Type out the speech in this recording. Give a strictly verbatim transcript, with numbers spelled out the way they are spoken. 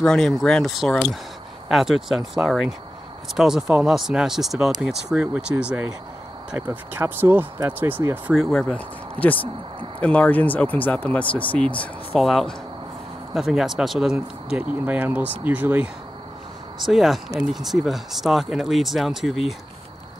Geranium grandiflorum after it's done flowering. Its petals have fallen off, so now it's just developing its fruit, which is a type of capsule. That's basically a fruit where the, it just enlarges, opens up, and lets the seeds fall out. Nothing that special, doesn't get eaten by animals usually. So yeah, and you can see the stalk, and it leads down to the